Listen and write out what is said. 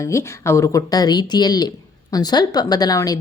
ಅವರು ಕೊಟ್ಟ ರೀತಿಯಲ್ಲಿ ಒಂದು ಸ್ವಲ್ಪ ಬದಲಾವಣೆ.